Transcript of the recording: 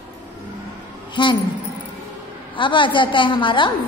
हेन। अब आ जाता है हमारा।